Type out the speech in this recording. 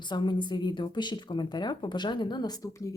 Мені це відео. Пишіть в коментарях побажання на наступні відео.